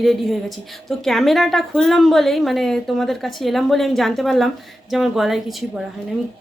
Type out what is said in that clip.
Ready হয়ে গেছি। তো ক্যামেরাটা খুললাম বলেই, মানে তোমাদের কাছে এলাম বলে আমি জানতে পারলাম যে আমার গলায় কিছুই পরা হয়নি। আমি।